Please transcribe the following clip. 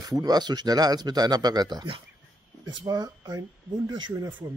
Taifun warst du schneller als mit deiner Beretta. Ja, es war ein wunderschöner Vormittag.